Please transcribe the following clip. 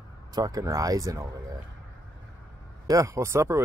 Fucking rising over there. Yeah, well, supper was.